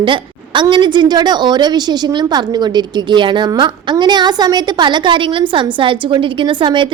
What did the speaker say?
അങ്ങനെ ജിന്റോയുടെ ഓരോ വിശേഷങ്ങളും പറഞ്ഞുകൊണ്ടിരിക്കുകയാണ് അമ്മ. അങ്ങനെ ആ സമയത്ത് പല കാര്യങ്ങളും സംസാരിച്ചു കൊണ്ടിരിക്കുന്ന സമയത്ത്